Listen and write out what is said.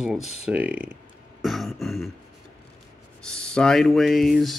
Let's see. Sideways.